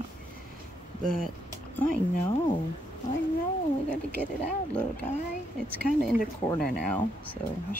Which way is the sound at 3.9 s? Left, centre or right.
Centre.